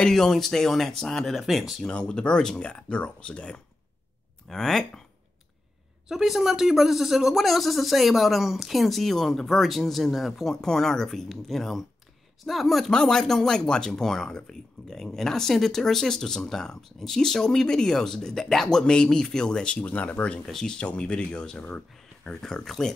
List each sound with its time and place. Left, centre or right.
0.0 s speech: centre
1.9 s speech: centre
4.5 s speech: centre
6.0 s speech: centre
10.5 s speech: centre
12.9 s speech: centre
19.8 s speech: left
20.4 s speech: centre
20.7 s speech: left
21.6 s a sound: left
22.3 s speech: centre